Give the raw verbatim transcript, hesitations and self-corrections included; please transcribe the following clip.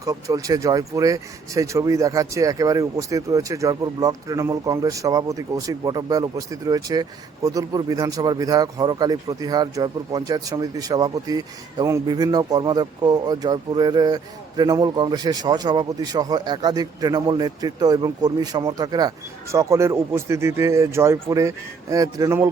বিক্ষোভ চলছে জয়পুরে, সেই ছবি দেখাচ্ছে। একেবারে উপস্থিত রয়েছে জয়পুর ব্লক তৃণমূল কংগ্রেস সভাপতি কৌশিক বটব্যাল, উপস্থিত রয়েছে কোতুলপুর বিধানসভার বিধায়ক হরকালী প্রতিহার, জয়পুর পঞ্চায়েত সমিতির সভাপতি এবং বিভিন্ন কর্মাধ্যক্ষ, জয়পুরের তৃণমূল কংগ্রেসের সহসভাপতি সহ একাধিক তৃণমূল নেতৃত্ব এবং কর্মী সমর্থকেরা সকলের উপস্থিতিতে জয়পুরে তৃণমূল।